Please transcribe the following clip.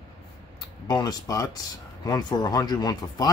Bonus spots, one for 100, one for